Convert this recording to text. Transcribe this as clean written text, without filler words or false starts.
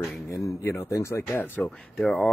And, you know, things like that. So there are